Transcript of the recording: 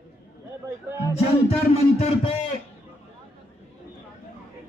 जंतर मंतर पे।